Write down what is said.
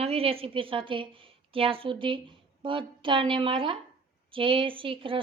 નવી રેસીપી સાથે. ત્યાં સુધી બધાને મારા જય શ્રી કૃષ્ણ.